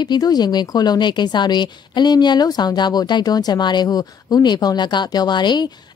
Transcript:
ပြည်သူရင်ခွင်ခိုလုံတဲ့ကိစ္စတွေ အလင်းမြန်လှုပ်ဆောင်ကြဖို့ တိုက်တွန်းချင်ပါတယ်ဟု ဦးနေဖုံလတ်ကပြောပါတယ်။